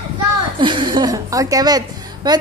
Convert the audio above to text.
Okay, wait. Wait.